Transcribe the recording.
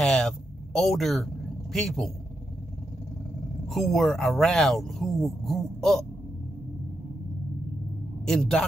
Have older people who were around, who grew up